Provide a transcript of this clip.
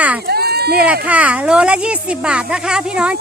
นี่แหละค่ะ โลละ 20 บาทนะคะ พี่น้อง